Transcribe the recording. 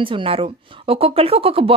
ఉన్నారు. ఒక్కొక్కరికి ఒక్కొక్క.